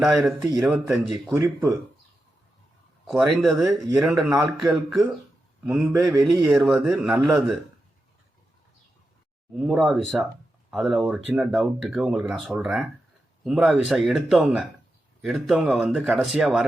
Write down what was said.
2025. குறிப்பு: குறைந்தது 2 நாட்களுக்கு முன்பே வெளியேறுவது நல்லது. உம்ரா விசா, அதில் ஒரு சின்ன டவுட்டுக்கு உங்களுக்கு நான் சொல்கிறேன். உம்ரா விசா எடுத்தவங்க வந்து கடைசியாக வர.